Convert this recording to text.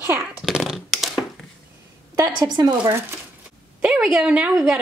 Hat. That tips him over. There we go. Now we've got